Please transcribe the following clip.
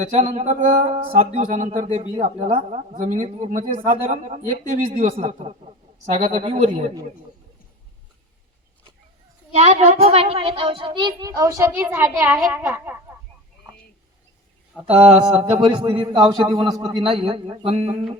त्याच्यानंतर 7 दिवसानंतर ते बी आपल्याला जमिनीत, म्हणजे साधारण 1 ते 20 दिवस लागतात. सागाचा बी वर आहे. या रोपवाटिकेत औषधी झाडे आहेत का? आता सध्या परिस्थितीत औषधी वनस्पती नाही आहेत, पण.